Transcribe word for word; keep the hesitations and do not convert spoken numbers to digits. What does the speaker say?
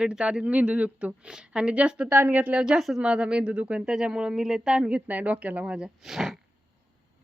आधीच मेंदू दुखतो आणि जास्त ताण घेतल्यावर जास्तच माझा मेंदू दुखतो, त्याच्यामुळं मी लय ताण घेत नाही डोक्याला माझ्या.